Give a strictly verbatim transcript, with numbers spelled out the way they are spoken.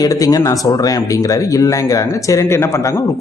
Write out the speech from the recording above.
எடுத்தீங்கன்னு நான் சொல்றேன் அப்படிங்கிறாரு. இல்லைங்கிறாங்க. சரின்ட்டு என்ன பண்றாங்க, ஒரு